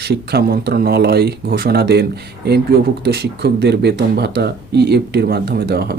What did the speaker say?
শিক্ষা মন্ত্রণালয় ঘোষণা দেন, এমপিওভুক্ত শিক্ষকদের বেতন ভাতা ইএফটির মাধ্যমে দেওয়া হবে।